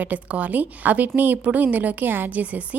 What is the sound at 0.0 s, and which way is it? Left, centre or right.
A woman's voice, right.